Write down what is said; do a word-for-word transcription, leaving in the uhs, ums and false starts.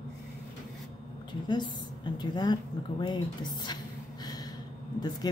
Do this and do that. Look away. This, this gives.